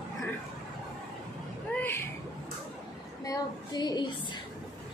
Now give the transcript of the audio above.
Ay, milk tea is